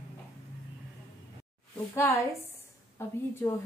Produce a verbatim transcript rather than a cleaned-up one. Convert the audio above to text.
तो गाइस अभी जो।